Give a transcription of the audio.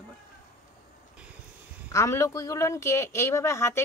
আমলকিগুলোকে এইভাবে হাতে।